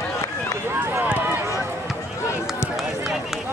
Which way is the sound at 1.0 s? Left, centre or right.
Right.